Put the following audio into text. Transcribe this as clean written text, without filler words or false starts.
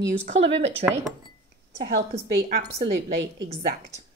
Use colorimetry to help us be absolutely exact.